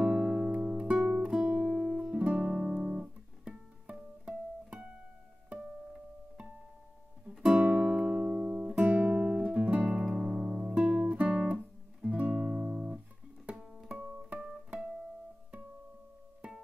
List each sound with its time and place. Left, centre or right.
0.0 s music: centre; by 1.8 s right
1.8 s music: centre
8.7 s guitar: right
10.0 s music: centre
10.9 s guitar: right
13.8 s music: right